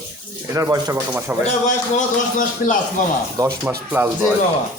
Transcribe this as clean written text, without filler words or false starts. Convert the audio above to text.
এটার বয়সটা কত মাস হবে? এটার বয়স মামা 10 মাস প্লাস মামা। 10 মাস প্লাস বয়স। জি মামা।